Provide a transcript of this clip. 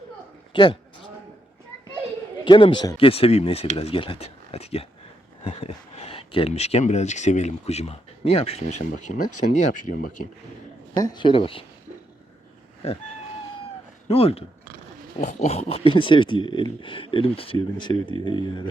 Gel. Gene mi sen? Gel seveyim neyse biraz gel hadi. Hadi gel. Gelmişken birazcık sevelim kuşuma. Niye hapşırıyorsun sen bakayım he? Sen niye hapşırıyorsun bakayım? He? Söyle bakayım. He. Ne oldu? Oh oh oh beni sev diye. Elimi tutuyor beni sev diye. Hey.